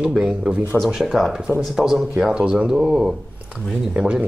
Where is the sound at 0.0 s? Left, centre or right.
Centre.